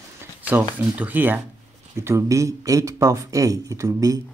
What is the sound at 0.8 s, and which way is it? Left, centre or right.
Speech, right.